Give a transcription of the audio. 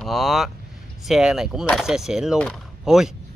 Đó, xe này cũng là xe xịn luôn. Ôi.